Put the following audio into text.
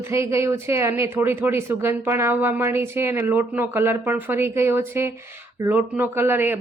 થઈ ગયું છે અને થોડી થોડી સુગંધ પણ આવવા માંડી છે અને લોટનો કલર પણ ફરી ગયો છે. લોટનો કલર એ.